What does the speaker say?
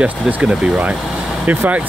It's going to be right. In fact,